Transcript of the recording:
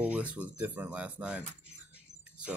List was different last night. So.